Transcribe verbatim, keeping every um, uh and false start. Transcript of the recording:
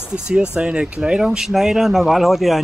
Das ist hier seine Kleidung schneidern. Normal hat er ein